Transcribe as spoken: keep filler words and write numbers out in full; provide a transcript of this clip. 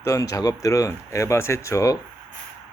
했던 작업들은 에바 세척.